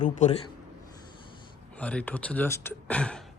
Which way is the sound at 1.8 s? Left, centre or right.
Centre.